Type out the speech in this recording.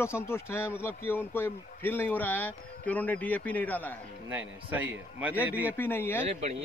लोग संतुष्ट हैं, मतलब कि उनको फील नहीं हो रहा है कि उन्होंने डीएपी नहीं डाला है। नहीं नहीं, सही है। मैं तो ये डीएपी नहीं है। बढ़िया।